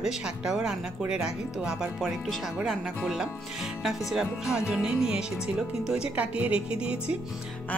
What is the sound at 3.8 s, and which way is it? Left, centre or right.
A woman's voice, centre.